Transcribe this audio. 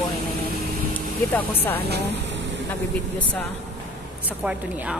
Buhay na yan. Dito ako sa ano, nagbibideo sa kwarto ni.